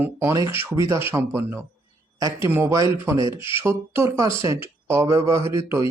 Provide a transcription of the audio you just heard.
অনেক সুবিধা সম্পন্ন। একটি মোবাইল ফোনের 70% অব্যবহৃতই।